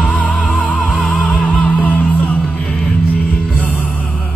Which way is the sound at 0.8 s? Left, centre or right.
Left.